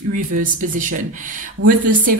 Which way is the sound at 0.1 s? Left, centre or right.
Right.